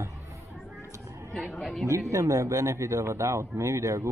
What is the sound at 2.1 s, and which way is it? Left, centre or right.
Speech, right.